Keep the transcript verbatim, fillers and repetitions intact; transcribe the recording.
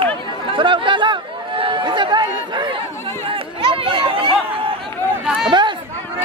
छोरा उता ल। रमेश।